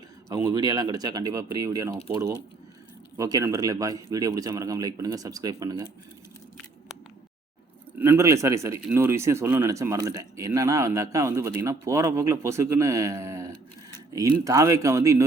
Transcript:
அவங்க வீடியோலாம் கிடச்சா கண்டிப்பாக பெரிய வீடியோ நம்ம போடுவோம். ஓகே நண்பர்களே, பாய். வீடியோ பிடிச்சா மறக்காமல் லைக் பண்ணுங்கள், சப்ஸ்கிரைப் பண்ணுங்கள். நண்பர்களே, சாரி, இன்னொரு விஷயம் சொல்லணும்னு நினச்சேன், மறந்துட்டேன். என்னென்னா அந்த அக்கா வந்து பார்த்திங்கன்னா போகிற போக்கில் பொசுக்குன்னு தவெக வந்து இன்னொரு.